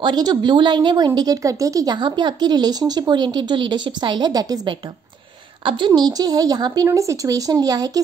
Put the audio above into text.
और ये जो ब्लू लाइन है वो इंडिकेट करती है कि यहाँ पे आपकी रिलेशनशिप ओरिएंटेड जो लीडरशिप स्टाइल है that is better. अब जो नीचे है यहाँ पे इन्होंने सिचुएशन लिया है कि